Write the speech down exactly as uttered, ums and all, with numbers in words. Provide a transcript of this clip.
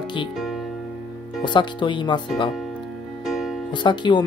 穂先と言いますが、穂先を。